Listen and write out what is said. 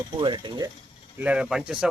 பூ வெரைட்டிங்க. இல்லை பஞ்சஸாக.